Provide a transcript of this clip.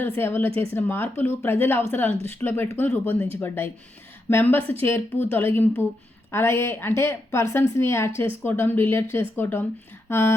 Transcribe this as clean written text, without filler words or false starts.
సేవల్లో చేసిన మార్పులు ప్రజల అవసరాలను దృష్టిలో పెట్టుకుని రూపొందించబడ్డాయి. మెంబర్స్ చేర్పు, తొలగింపు, అలాగే అంటే పర్సన్స్ని యాడ్ చేసుకోవటం, డిలీట్ చేసుకోవటం.